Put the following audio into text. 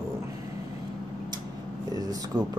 Is a scooper.